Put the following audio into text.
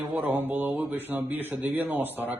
Ворогом було випущено більше 90 ракет.